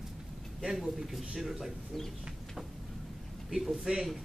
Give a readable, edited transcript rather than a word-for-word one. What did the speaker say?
Then we'll be considered like fools. People think.